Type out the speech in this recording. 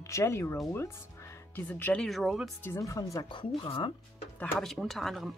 Jelly Rolls. Diese Jelly Rolls, die sind von Sakura. Da habe ich unter anderem